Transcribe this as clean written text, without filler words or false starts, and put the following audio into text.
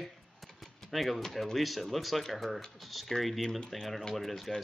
I think at least it looks like a her. It's a scary demon thing. I don't know what it is, guys.